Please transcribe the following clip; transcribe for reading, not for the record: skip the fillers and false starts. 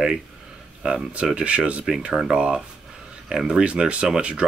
So it just shows as being turned off. And the reason there's so much